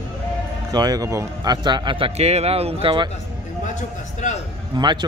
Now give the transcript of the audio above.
Caballo capón. ¿Hasta qué edad un caballo? El macho castrado. Macho.